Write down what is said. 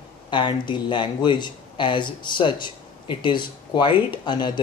and the language as such, it is quite another.